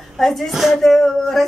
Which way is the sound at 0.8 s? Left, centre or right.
Centre.